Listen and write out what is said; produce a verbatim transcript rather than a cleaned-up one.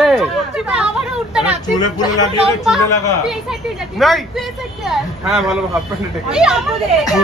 আমারও উঠতে না। চুলে ফুলে লাগিয়ে দে, চুলে লাগা। তুই এই সাইড দিয়ে যা। নাই। তুই এই সাইড দিয়ে আয়। হ্যাঁ ভালো, হাফ প্যান্ট। এই আমাদের।